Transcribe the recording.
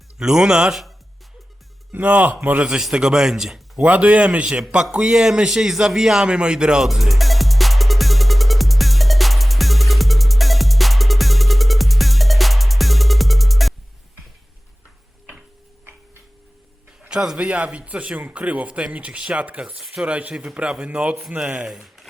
Lunarz? No, może coś z tego będzie. Ładujemy się, pakujemy się i zawijamy, moi drodzy. Czas wyjawić, co się kryło w tajemniczych siatkach z wczorajszej wyprawy nocnej.